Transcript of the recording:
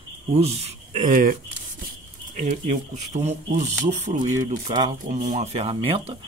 Eu costumo usufruir do carro como uma ferramenta.